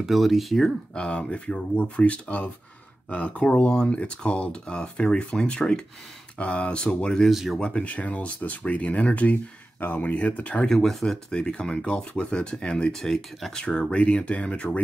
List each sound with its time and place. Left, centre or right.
0.0 s speech: centre
0.9 s speech: left
7.2 s speech: centre
7.5 s speech: centre
7.8 s speech: left
10.7 s speech: centre
11.3 s speech: centre
13.0 s speech: centre
13.7 s speech: left